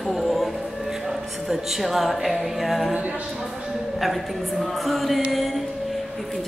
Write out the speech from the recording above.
Pool, so the chill out area, everything's included. You can